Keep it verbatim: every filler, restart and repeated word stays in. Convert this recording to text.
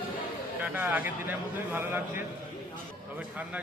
চাটা আগের দিনের মতোই ভালো লাগছে, তবে ঠান্ডা।